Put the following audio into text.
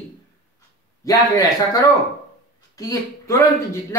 या फिर ऐसा करो कि ये तुरंत जितना।